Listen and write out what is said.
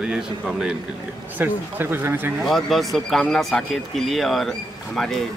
यही शुभकामनाएं इनके लिए। सर कुछ कहना चाहेंगे? बहुत बहुत शुभकामना साकेत के लिए और हमारे।